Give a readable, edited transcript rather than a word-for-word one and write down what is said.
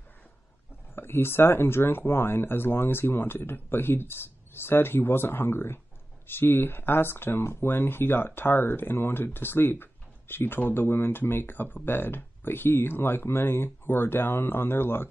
He sat and drank wine as long as he wanted, but he said he wasn't hungry. She asked him when he got tired and wanted to sleep. She told the women to make up a bed, but he, like many who are down on their luck,